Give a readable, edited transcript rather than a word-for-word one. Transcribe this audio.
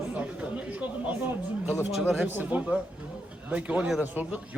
Kılıfçılar hepsi burada. Belki 10 yere sorduk.